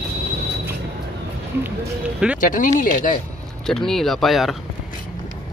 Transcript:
चटनी नहीं ले गए? चटनी ला पाए यार।